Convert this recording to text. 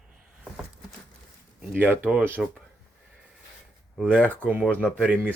Для того, щоб легко можна перемістити.